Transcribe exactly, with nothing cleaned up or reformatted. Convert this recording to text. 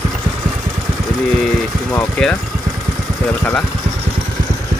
Jadi semua okey lah, tidak ada masalah.